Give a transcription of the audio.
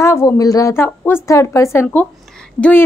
वो मिल रहा था उस थर्ड पर्सन को जो ये।